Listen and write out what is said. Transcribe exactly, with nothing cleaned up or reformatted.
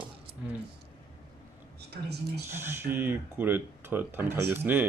うん。独り占めしたかった。シークレットやったみたいですね。